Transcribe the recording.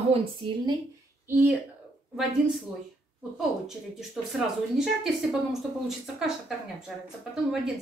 Огонь сильный и в один слой. Вот по очереди, что сразу не жарьте все, потому что получится каша, так не обжарится. Потом в один